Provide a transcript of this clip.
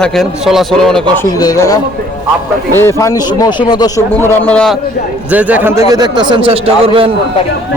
থাকেন, চলাচলে অনেক অসুবিধা এই জায়গা। এই ফানি মৌসুমে দর্শক বন্ধুরা, আপনারা যে যেখান থেকে দেখতেছেন চেষ্টা করবেন।